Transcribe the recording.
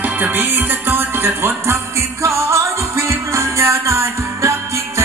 จะมีจะจนจะทนทำกินขอยุพินอย่านายรักจริงใจ